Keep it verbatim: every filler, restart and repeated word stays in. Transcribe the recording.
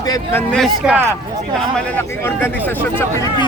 Ng NESCA, pinakamalalaking organisasyon sa Pilipinas.